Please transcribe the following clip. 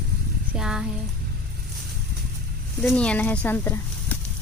આ હે દુનિયાના હે સંતરા.